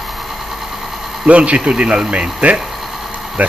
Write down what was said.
Longitudinalmente,